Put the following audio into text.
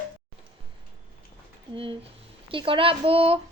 কি করো আব্বু?